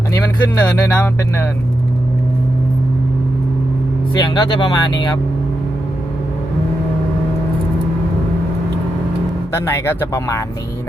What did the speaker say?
อันนี้มันขึ้นเนินด้วยนะ มันเป็นเนิน เสียงก็จะประมาณนี้ครับ ด้านในก็จะประมาณนี้